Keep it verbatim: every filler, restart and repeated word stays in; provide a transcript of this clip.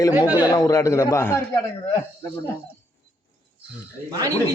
மூக்குலெல்லாம் உருளாட்டுக்குதப்பா.